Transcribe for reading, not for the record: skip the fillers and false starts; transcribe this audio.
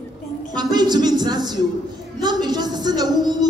Papa yi ntumi ntena ase o. Na mehwɛ sɛ sɛdeɛ wowu.